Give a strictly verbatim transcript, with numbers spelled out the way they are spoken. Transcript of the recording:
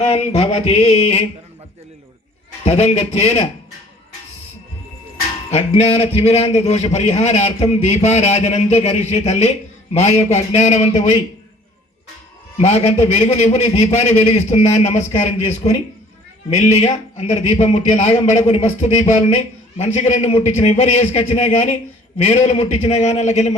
భవతి. తదంగత్యేన అజ్ఞాన తిమిరాంధ దోష పరిహారార్థం దీపారాజనంచ కరిష్యే. తల్లి, మా యొక్క అజ్ఞానమంత పోయి మాకంత వెలుగు నువ్వు, నీ దీపాన్ని వెలిగిస్తున్నా అని నమస్కారం చేసుకొని మెల్లిగా అందరు దీపం ముట్టి ఆగం పడకుని. మస్తు దీపాలున్నాయి. మనిషికి రెండు ముట్టించిన, ఎవరు వేసుకొచ్చినా కానీ, వేరేళ్ళు ముట్టించినా కానీ అలాగెళ్ళి.